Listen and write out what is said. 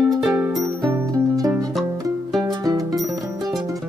(no speech)